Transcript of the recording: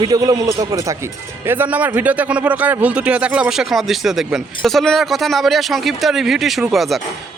ভিডিওগুলো মূলত করে থাকি। এজন্য আমার ভিডিওতে কোনো প্রকারের ভুল ত্রুটি হয়ে থাকলে অবশ্যই ক্ষমা দৃষ্টিতে দেখবেন। তো চলুন আর কথা না বাড়িয়ে সংক্ষিপ্ত রিভিউটি শুরু করা যাক।